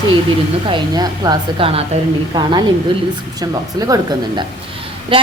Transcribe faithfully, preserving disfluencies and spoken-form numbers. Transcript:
ചെയ്തിരുന്നു. കഴിഞ്ഞ ക്ലാസ് കാണാത്തവരുണ്ടെങ്കിൽ കാണാൻ ലിങ്ക് ഡിസ്ക്രിപ്ഷൻ ബോക്സിൽ കൊടുക്കുന്നുണ്ട്.